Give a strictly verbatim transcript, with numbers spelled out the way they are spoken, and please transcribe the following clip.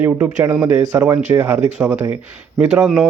YouTube चॅनलमध्ये सर्वांचे हार्दिक स्वागत आहे. मित्रांनो.